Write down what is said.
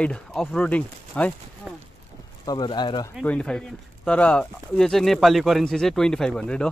Off roading है, तपाईँहरू आएर 25, तर यो चाहिँ नेपाली करेन्सी चाहिँ 2500 हो।